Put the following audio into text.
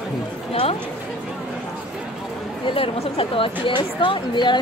¿No? Miren lo hermoso que está todo aquí esto. Y mira.